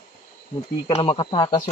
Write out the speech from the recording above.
Munti ka na makatakas.